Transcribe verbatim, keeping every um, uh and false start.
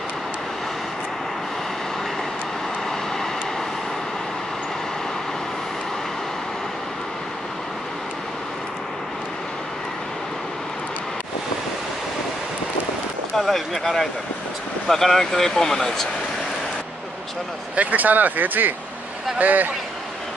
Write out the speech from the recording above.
Καλά, μια χαρά ήταν. Θα κάνανε και τα επόμενα έτσι. Έχετε ξανάρθει, έτσι. Ε,